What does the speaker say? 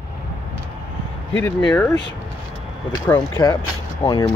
Heated mirrors with the chrome caps on your